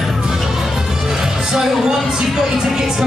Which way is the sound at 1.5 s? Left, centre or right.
Centre.